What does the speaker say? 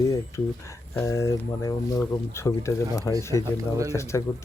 একটু মানে অন্যরকম ছবিটা যেন হয় সেই জন্য আমরা চেষ্টা করতে।